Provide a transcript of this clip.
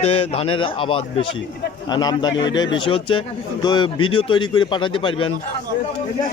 ধানের আবাদ বেশি আর আমদানি ওইটাই বেশি হচ্ছে। তো ভিডিও তৈরি করে পাঠাতে পারবেন।